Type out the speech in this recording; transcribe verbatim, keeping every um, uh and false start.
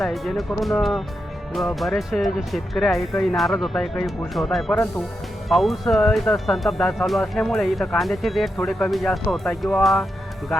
आहे, जेणेकरून अ, बरेचसे जे शेतकरी आहे, काही नाराज होत आहे, काही खुश होत आहे. परंतु पाऊस अ, इथं संततधार चालू असल्यामुळे इथं कांद्याचे रेट थोडे कमी जास्त होत आहे किंवा गा.